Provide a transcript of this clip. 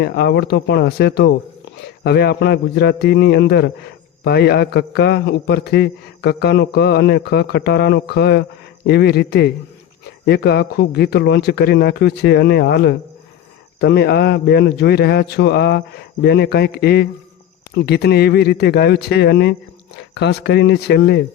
આવડતો પણ હશે. તો હવે આપણા ગુજરાતીની અંદર ભાઈ આ કક્કા ઉપરથી કક્કાનો ક અને ખ ખટારાનો ખ એવી રીતે એક આખું ગીત લોન્ચ કરી નાખ્યું છે. અને હાલ તમે આ બેન જોઈ રહ્યા છો, આ બેને કંઈક એ ગીતને એવી રીતે ગાયું છે અને ખાસ કરીને છેલ્લે.